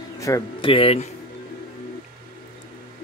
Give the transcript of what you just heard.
For a bit.